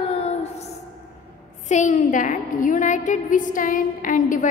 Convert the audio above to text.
Saying that united we stand and divided.